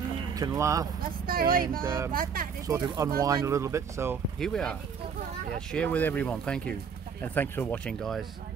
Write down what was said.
Can laugh and sort of unwind a little bit. So here we are. Yeah, share with everyone. Thank you. And thanks for watching, guys.